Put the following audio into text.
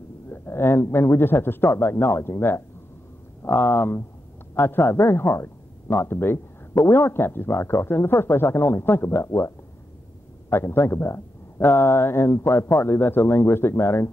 And we just have to start by acknowledging that. I try very hard not to be, but we are captives by our culture. In the first place, I can only think about what I can think about. And partly that's a linguistic matter, and